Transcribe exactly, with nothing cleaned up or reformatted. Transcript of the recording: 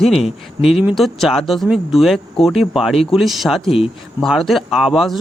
অধীনে নির্মিত চার দশমিক দু এক কোটি বাড়িগুলির সাথে ভারতের আবাস।